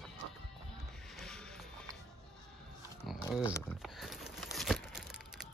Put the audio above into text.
What is it?